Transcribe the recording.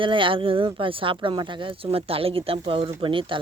இதெல்லாம் யாரும் எதுவும் சாப்பிட மாட்டாங்க. சும்மா தலைக்கு தான் பவுட்ரு பண்ணி தலை.